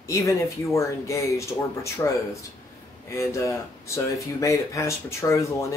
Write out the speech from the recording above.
Even if you were engaged or betrothed. And so if you made it past betrothal and